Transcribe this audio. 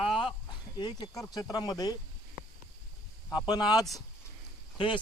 1 acre क्षेत्रामध्ये आपण आज हे.